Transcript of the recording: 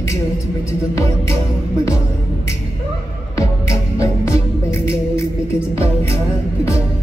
เธอทำไมเธอต้องเงียบเหงาบ่อยๆไม่จริงไม่เลวไม่เคยจะไปหาใคร。